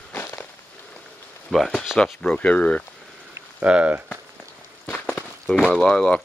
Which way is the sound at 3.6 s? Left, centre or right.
Right.